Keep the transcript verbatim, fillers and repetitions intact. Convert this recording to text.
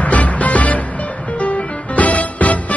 (no speech)